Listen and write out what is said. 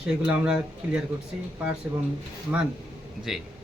সেগুলো আমরা ক্লিয়ার করছি, পার্টস এবং মান। জি।